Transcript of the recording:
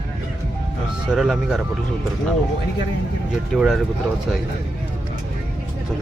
सरळ आम्ही घरापर्यंत उतरणार. जेट्टीवर डायरेक्ट उतरवत जाईल.